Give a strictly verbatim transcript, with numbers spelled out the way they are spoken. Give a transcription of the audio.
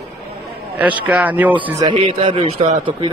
es ká nyolcszáztizenhét, erről is találtok videót.